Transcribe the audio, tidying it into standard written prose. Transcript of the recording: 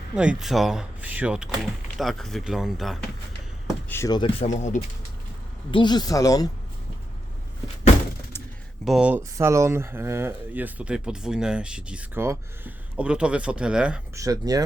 No i co w środku? Tak wygląda środek samochodu. Duży salon, bo salon jest tutaj podwójne siedzisko, obrotowe fotele przednie.